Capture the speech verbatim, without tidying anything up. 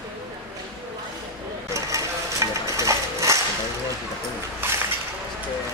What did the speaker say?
Es que.